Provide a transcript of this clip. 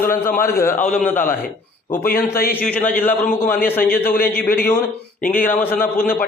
आंदोलनाचा मार्ग अवलंबण्यात आला आहे. उपोषणस्थळी शिवसेना जिल्हाप्रमुख माननीय संजय चौगुले यांची भेट घेऊन इंगळी ग्रामस्थांना पूर्ण.